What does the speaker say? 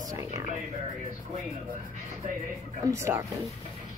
Right now. I'm starving.